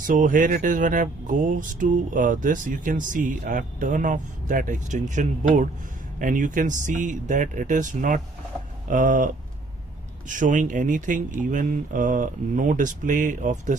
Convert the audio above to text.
So here it is. When I goes to this, you can see I've turned off that extension board, and you can see that it is not showing anything, even no display of the